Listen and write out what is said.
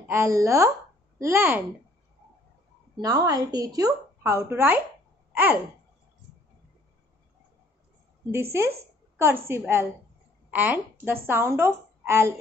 L, land. Now I'll teach you how to write L. This is cursive L and the sound of L.